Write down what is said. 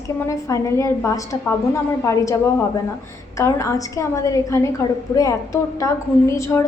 আজকে মনে হয় ফাইনালি আর বাসটা পাবো না, আমার বাড়ি যাওয়াও হবে না, কারণ আজকে আমাদের এখানে খড়গপুরে এতটা ঘূর্ণিঝড়।